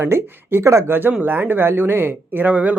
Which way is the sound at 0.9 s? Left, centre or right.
Right.